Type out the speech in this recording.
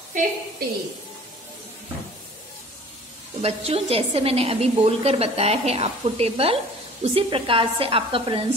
50. तो बच्चों, जैसे मैंने अभी बोलकर बताया है आपको टेबल, उसी प्रकार से आपका